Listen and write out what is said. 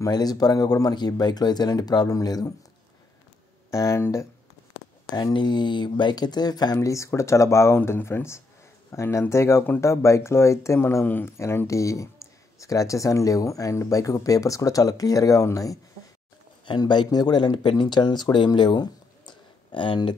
Mileage పరంగా కూడా మనకి ఈ బైక్లో అయితే ఎలాంటి ప్రాబ్లం లేదు. అండ్ ఈ బైక్ అయితే ఫ్యామిలీస్ కూడా చాలా బాగా ఉంటుంది ఫ్రెండ్స్. అండ్ అంతేకాకుండా బైక్లో అయితే మనం ఎలాంటి స్క్రాచెస్ అని లేవు. And bike papers కూడా చాలా క్లియర్గా ఉన్నాయి. అండ్ బైక్ మీద కూడా ఎలాంటి పెండింగ్ ఛానల్స్ కూడా ఏం లేవు. అండ్.